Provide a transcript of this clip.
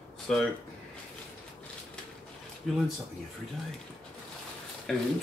So you learn something every day. And